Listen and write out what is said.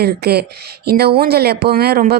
இருக்குது. இந்த ஊஞ்சல் எப்போவுமே ரொம்ப.